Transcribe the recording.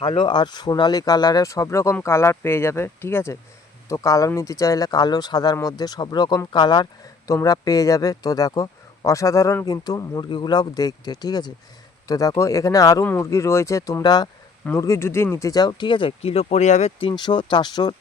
কালো আর সোনালি কালারের সব রকম কালার পেয়ে যাবে, ঠিক আছে। তো কালো নিতে চাইলে কালো সাদার মধ্যে সব রকম কালার তোমরা পেয়ে যাবে। তো দেখো অসাধারণ কিন্তু মুরগিগুলোও দেখতে, ঠিক আছে। তো দেখো এখানে আরও মুরগি রয়েছে, তোমরা মুরগি যদি নিতে চাও, ঠিক আছে, কিলো পড়ে যাবে 300-400।